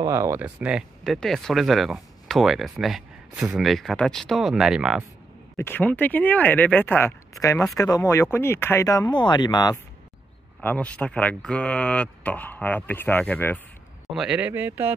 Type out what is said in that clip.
ワーをですね、出て、それぞれの棟へですね、進んでいく形となります。基本的にはエレベーター使いますけども、横に階段もあります。あの下からぐーっと上がってきたわけです。このエレベーター